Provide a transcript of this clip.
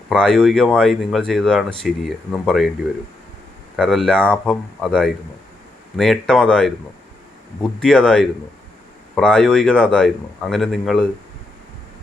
പ്രായോഗികമായി നിങ്ങൾ ചെയ്തതാണ് ശരി എന്നും പറയേണ്ടി വരും. കാരണം ലാഭം അതായിരുന്നു, നേട്ടം അതായിരുന്നു, ബുദ്ധി അതായിരുന്നു, പ്രായോഗികത അതായിരുന്നു. അങ്ങനെ നിങ്ങൾ.